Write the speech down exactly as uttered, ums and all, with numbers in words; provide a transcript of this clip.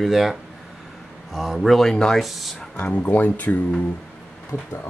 Do that. Uh, really nice. I'm going to put the